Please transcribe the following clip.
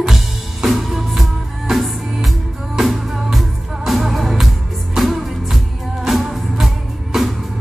Drops on a single rosebud is purity of rain.